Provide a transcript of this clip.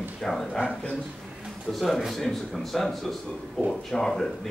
Janet Atkins. There certainly seems a consensus that the Port Charter.